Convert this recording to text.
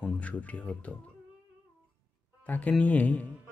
খুনসুটি হতো। তাকে নিয়েই।